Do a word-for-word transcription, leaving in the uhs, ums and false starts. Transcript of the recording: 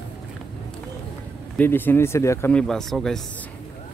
Jadi di sini disediakan mie bakso guys.